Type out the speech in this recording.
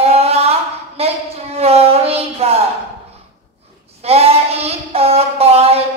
Rock next to a river. There is a boy.